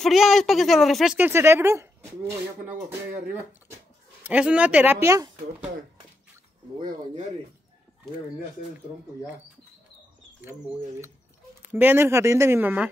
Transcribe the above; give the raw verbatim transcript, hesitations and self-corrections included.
Fría es para que se lo refresque el cerebro. Sí, me voy a bañar con agua fría ahí arriba. Es una terapia. Ahorita me voy a bañar y voy a venir a hacer el tronco ya. Ya me voy a ir. Vean el jardín de mi mamá.